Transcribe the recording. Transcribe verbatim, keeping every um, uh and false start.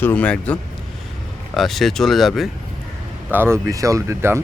রুমে একজন, সে চলে যাবে, তারও visa already done.